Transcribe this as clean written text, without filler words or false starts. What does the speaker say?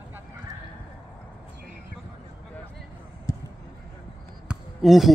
Uhu.